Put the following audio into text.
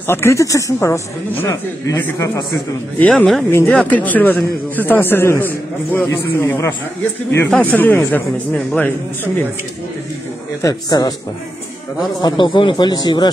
Открытый түсірсін, пожалуйста. Мына видеофиксация открытый. Иә, міне, мен де открытый түсіріп жатырмын. Сіз таныстырып жіберіңіз. Есімім Ибраш. Таныстырып жіберіңіз документ. Мен былай түсінбеймін. Так, қазір асықпа. Подполковник полиции Ибраш.